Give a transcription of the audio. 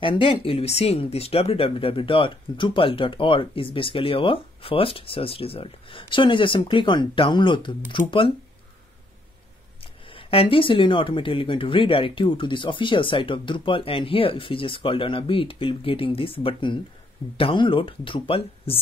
And then you'll be seeing this www.drupal.org is basically our first search result. So now just click on download Drupal, and this will automatically going to redirect you to this official site of Drupal. And here if you just scroll down a bit, you'll be getting this button, download Drupal.